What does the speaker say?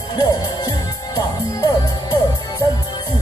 6、7、8，2、2、3、4。